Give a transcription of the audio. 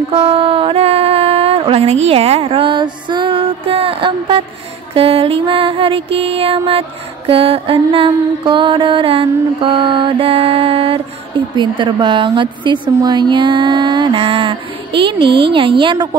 Qadar. Ulangi lagi ya. Rasul keempat, kelima hari kiamat, keenam qada dan qadar. Ih, pinter banget sih semuanya. Nah, ini nyanyian rukun.